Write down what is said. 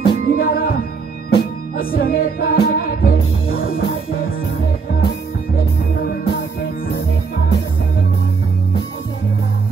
You gotta send it back. If you don't like it, send it back. If you don't like it, send it back. Send it back. Send it back.